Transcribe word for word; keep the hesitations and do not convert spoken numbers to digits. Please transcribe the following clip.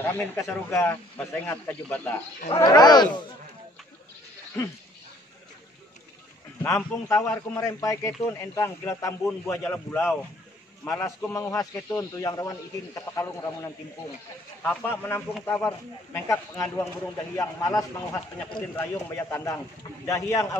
Ramin ka saruga, basengat ka Jubata. Nampung tawar ku marempai ketun entang kila tambun buah jala bulau. Malasku manguhas ketun tuyang rawan ihing tapakalung ramunan timpung. Hapa menampung tawar mengkak penganduang burung dahiang malas manguhas penyakutin rayung baya tandang. Dahiang.